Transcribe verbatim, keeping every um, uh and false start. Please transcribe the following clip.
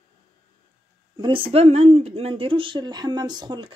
بالنسبة ما ما نديروش الحمام سخون.